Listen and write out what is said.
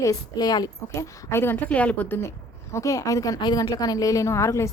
లేయాలి. Okay, 5 గంటలకు లేయాలి పొద్దున్నే. Okay, 5 గంటలకు నేను లేలేను, 6కు.